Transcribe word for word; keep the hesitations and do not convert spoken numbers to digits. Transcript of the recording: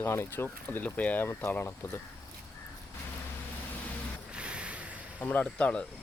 കാണിച്ചു. അതിലിപ്പോൾ ഏഴാമത്തെ ആളാണ് ഇപ്പോൾ ഇത്. നമ്മുടെ അടുത്ത ആൾ.